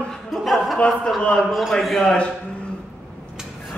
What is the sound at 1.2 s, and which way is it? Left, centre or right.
A man's voice, centre.